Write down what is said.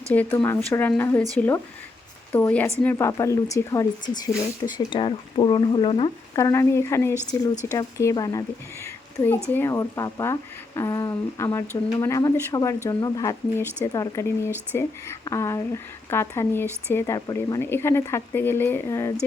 যেহেতু মাংস রান্না হয়েছিল, তো ইয়াসিনের পাপার লুচি খাওয়ার ইচ্ছে ছিল, তো সেটা আর পূরণ হলো না, কারণ আমি এখানে এসেছি, লুচিটা কে বানাবে। তো এই যে ওর পাপা আমার জন্য, মানে আমাদের সবার জন্য ভাত নিয়ে এসছে, তরকারি নিয়ে এসছে, আর কাঁথা নিয়ে এসছে। তারপরে মানে এখানে থাকতে গেলে যে